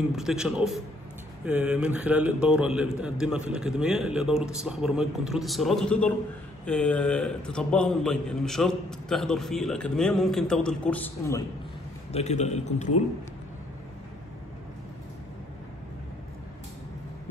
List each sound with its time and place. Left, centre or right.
0.1 s a man's voice: centre
12.1 s a man's voice: left